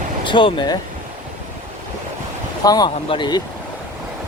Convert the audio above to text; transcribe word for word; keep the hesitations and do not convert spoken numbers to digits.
처음에 황어 한 마리.